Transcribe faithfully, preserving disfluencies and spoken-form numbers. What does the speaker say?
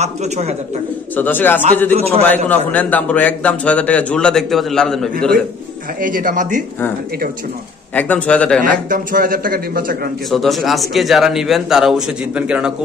মাত্র ছয় হাজার টাকা। তো দর্শক আজকে যদি কোনো ভাই কোনো আপু নেন দাম পড়বে একদম ছয় হাজার টাকা। জোলটা দেখতে পাচ্ছেন, লারা দেন ভাই ভিতরে দেন। হ্যাঁ, এই যেটা মাদি, হ্যাঁ। এটা হচ্ছে নর। একদম ছয় হাজার টাকা না? একদম ছয় হাজার টাকা ডিম বাচ্চা গ্যারান্টি। তো দর্শক আজকে যারা নিবেন তারা অবশ্যই জিতবেন, কেননা।